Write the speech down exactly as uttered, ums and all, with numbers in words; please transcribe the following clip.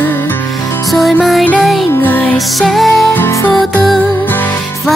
Rồi mai đây người sẽ vô tư.